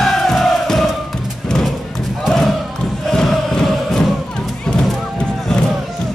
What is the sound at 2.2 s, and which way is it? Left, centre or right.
Battle cry, centre.